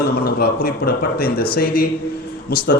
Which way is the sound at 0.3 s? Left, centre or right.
Left.